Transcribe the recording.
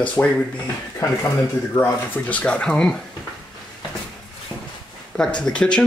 This way we'd be kind of coming in through the garage if we just got home. Back to the kitchen.